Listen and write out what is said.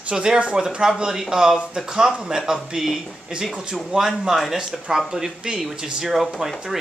So therefore, the probability of the complement of B is equal to 1 minus the probability of B, which is 0.3.